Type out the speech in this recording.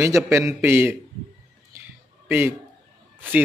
นี้จะเป็นปีก